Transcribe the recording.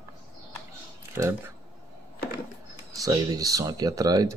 Certo? Saída de som aqui atrás.